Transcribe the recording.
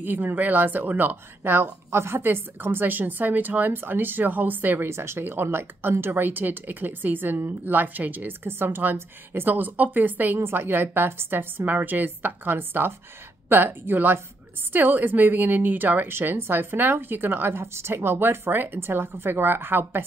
Even realize it or not. Now, I've had this conversation so many times. I need to do a whole series actually on like underrated eclipse season life changes, because sometimes it's not as obvious things like, you know, births, deaths, marriages, that kind of stuff, but your life still is moving in a new direction. So for now, you're going to either have to take my word for it until I can figure out how best